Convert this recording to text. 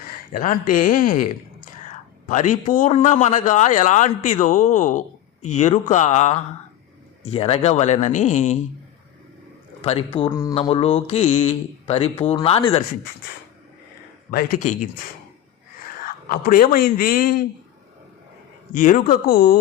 ఎలా అంటే పరిపూర్ణమనగా ఎలాంటిదో ఎరుక ఎరగవలెనని పరిపూర్ణములోకి పరిపూర్ణాన్ని దర్శించింది, బయటికి ఎగింది. అప్పుడు ఏమైంది? ఎరుకకు.